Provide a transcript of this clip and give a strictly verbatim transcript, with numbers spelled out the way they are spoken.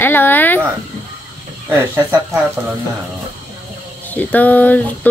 Alo á. Ê, sẽ sắp thay phần lần nào. Chị tôi.